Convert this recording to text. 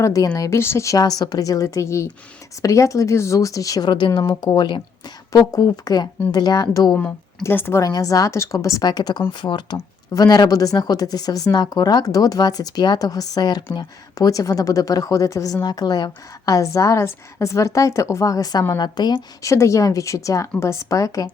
Родиною, більше часу приділити їй, сприятливі зустрічі в родинному колі, покупки для дому, для створення затишку, безпеки та комфорту. Венера буде знаходитися в знаку Рак до 25 серпня, потім вона буде переходити в знак Лев. А зараз звертайте увагу саме на те, що дає вам відчуття безпеки.